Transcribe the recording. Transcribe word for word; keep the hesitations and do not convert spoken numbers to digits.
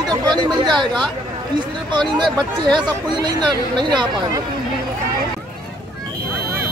Litre पानी मिल जाएगा, तीस लीटर पानी में बच्चे हैं, सबको ये नहीं नहीं नहा पाएंगे।